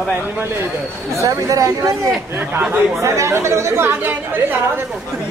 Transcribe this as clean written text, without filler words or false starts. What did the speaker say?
सब एनिमल है इधर। सब इधर एनिमल है, सब एनिमल है। देखो आगे एनिमल जा रहा है, देखो।